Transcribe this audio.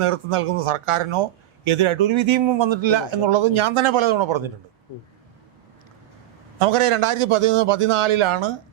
നേതൃത്വം നൽകുന്ന സർക്കാരിനോ എതിരായിട്ട് ഒരു വിധിയും വന്നിട്ടില്ല എന്നുള്ളത് ഞാൻ തന്നെ പലതവണ പറഞ്ഞിട്ടുണ്ട്. നമുക്കറിയാം, 2014-ലാണ്.